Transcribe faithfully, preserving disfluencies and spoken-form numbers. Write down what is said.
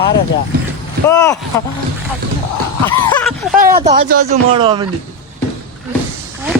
મારે છે આ. આ તો હાચું હાચું મળવા માંડી.